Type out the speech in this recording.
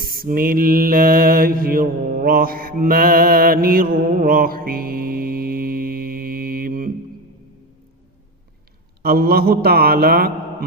বিসমিল্লাহির রহমানির রহিম। আল্লাহ তাআলা।